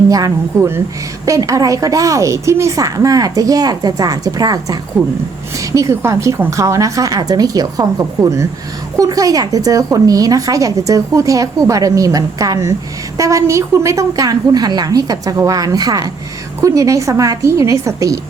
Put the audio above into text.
ญญาณของคุณ เป็นอะไรก็ได้ที่ไม่สามารถจะแยกจะจากจะพรากจากคุณ นี่คือความคิดของเขานะคะ อาจจะไม่เกี่ยวข้องกับคุณ คุณเคยอยากจะเจอคนนี้นะคะ อยากจะเจอคู่แท้คู่บารมีเหมือนกัน แต่วันนี้คุณไม่ต้องการคุณหันหลังให้กับจักรวาลค่ะ คุณอยู่ในสมาธิอยู่ในสติ